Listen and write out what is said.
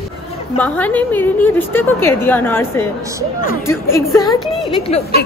महा ने मेरे लिए रिश्ते को कह दिया अनार से। Exactly, like look.